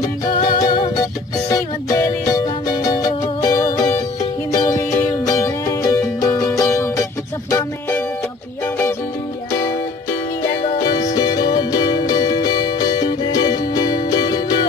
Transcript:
Flamengo, acima deles Flamengo. E no Rio não vem outro mal, só Flamengo campeão mundial. E agora o seu povo.